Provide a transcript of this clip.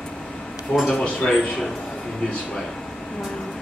For demonstration in this way. Wow.